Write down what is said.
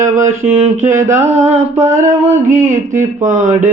పరవశించెదా పరమగీతి పాడే.